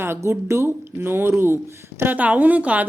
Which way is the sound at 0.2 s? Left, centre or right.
Right.